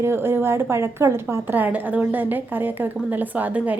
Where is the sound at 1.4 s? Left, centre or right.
Right.